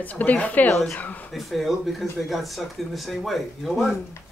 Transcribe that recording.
But they failed. They failed because they got sucked in the same way. You know what?